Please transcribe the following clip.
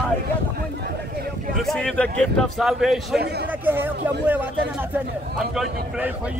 Nĩgetha mwĩnyitĩre kĩheo kĩa Receive the gift of salvation. Mwĩnyitĩre kĩheo kĩa muoyo wa tene na tene. I'm going to pray for you.